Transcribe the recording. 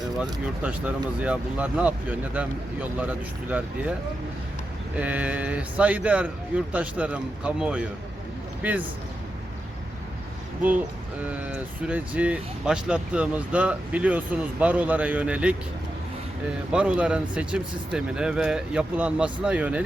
Yurttaşlarımız ya bunlar ne yapıyor, neden yollara düştüler diye. Saygıdeğer yurttaşlarım, kamuoyu, biz bu süreci başlattığımızda biliyorsunuz barolara yönelik, baroların seçim sistemine ve yapılanmasına yönelik.